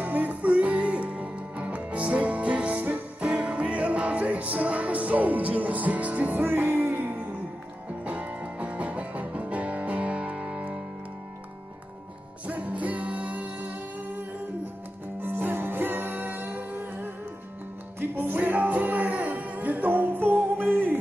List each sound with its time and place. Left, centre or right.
0.0 s music: right
6.5 s music: right
7.0 s music: right
12.4 s music: right
15.2 s music: right
18.1 s music: right